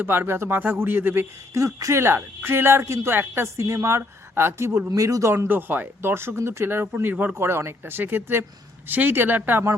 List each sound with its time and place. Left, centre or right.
0.0 s speech: right
1.5 s speech: right
4.9 s speech: right
5.3 s speech: right
7.3 s speech: right